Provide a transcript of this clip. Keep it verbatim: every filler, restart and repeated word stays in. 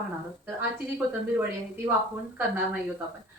पाहणार आहोत. तर आजची जी कोथिंबीर वडी आहे ती वाफवून करणार नाही आहोत आपण.